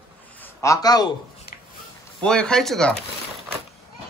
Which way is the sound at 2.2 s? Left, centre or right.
Centre.